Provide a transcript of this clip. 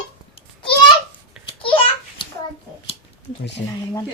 হয়েছে।